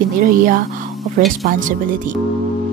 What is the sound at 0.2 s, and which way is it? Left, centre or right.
Speech, right.